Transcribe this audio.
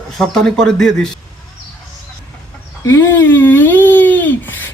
সপ্তাহানিক পরে দিয়ে দিস.